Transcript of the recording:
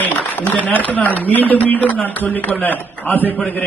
இந்த நேரத்தில் நான் மீண்டும் மீண்டும் நான் சொல்லிக்கொள்ள ஆசைப்படுகிறேன்.